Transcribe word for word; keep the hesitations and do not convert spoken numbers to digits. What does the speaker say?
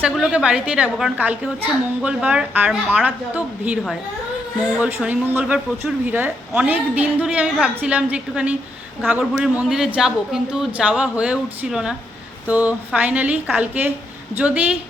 বাচ্চাগুলোকে বাড়িতেই রাখবো, কারণ কালকে হচ্ছে মঙ্গলবার আর মারাত্মক ভিড় হয়। মঙ্গল শনি মঙ্গলবার প্রচুর ভিড় হয়। অনেক দিন ধরেই আমি ভাবছিলাম যে একটুখানি ঘাঘরবুড়ির মন্দিরে যাব, কিন্তু যাওয়া হয়ে উঠছিল না। তো ফাইনালি কালকে যদি